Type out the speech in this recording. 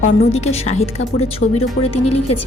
অন্যদিকে শাহিদ কাপুরের ছবির ওপরে তিনি লিখেছেন,